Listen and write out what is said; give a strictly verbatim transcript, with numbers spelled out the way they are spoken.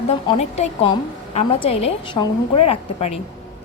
দাম অনেকটাই কম, আমরা চাইলে সংগ্রহ করে রাখতে পারি।